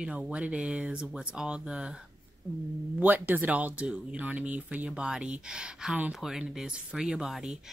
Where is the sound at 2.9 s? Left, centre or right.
Right.